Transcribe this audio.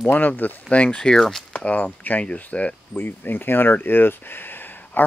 One of the things here, changes that we've encountered is our